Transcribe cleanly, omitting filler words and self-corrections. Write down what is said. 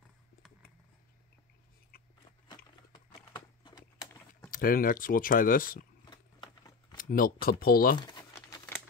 Okay, next we'll try this. Milk Cupola.